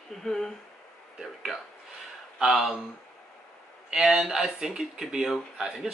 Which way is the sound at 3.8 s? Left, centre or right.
Centre.